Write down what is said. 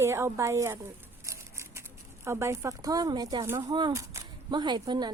เอาใบฟักทองแม่จ้ะมาห้อง มาให้เพิ่น